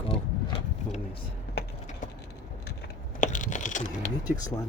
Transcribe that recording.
Вниз. Такий герметик слайм.